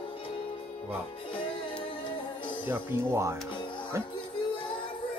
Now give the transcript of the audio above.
有无？这变活的啊！欸。